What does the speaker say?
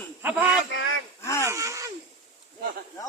Hab hab. Ham.